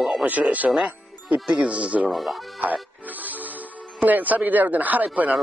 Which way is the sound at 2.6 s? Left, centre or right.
Right.